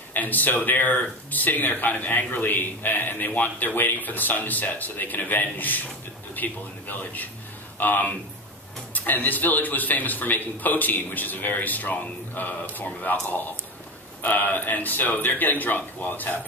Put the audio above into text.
And so they're sitting there kind of angrily, and they're waiting for the sun to set so they can avenge the people in the village. And this village was famous for making poteen, which is a very strong form of alcohol. And so they're getting drunk while it's happening.